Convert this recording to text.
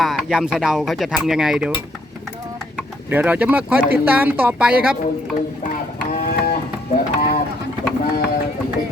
ยำสะเดาเขาจะทำยังไงเดี๋ยวเราจะมาคอยติดตามต่อไปครับ អូនតាអដែលអបដំណើរទៅ។